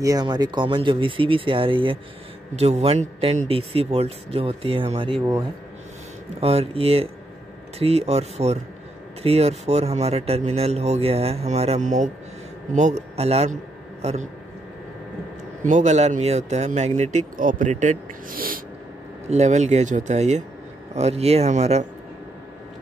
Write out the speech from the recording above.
ये हमारी कॉमन जो VCB से आ रही है, जो 110 DC volts जो होती है हमारी वो है। और ये 3 और 4, 3 और 4 हमारा टर्मिनल हो गया है हमारा मोग अलार्म। और मोग अलार्म ये होता है magnetic operated level gauge होता है ये। और ये हमारा।